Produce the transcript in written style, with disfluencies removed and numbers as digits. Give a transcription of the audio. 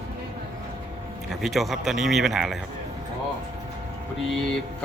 ครับพี่โจครับตอนนี้มีปัญหาอะไรครับ อ๋อ พอดี